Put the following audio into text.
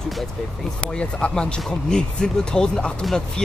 Als bei Facebook. Bevor jetzt manche kommen, nee, sind nur 1804.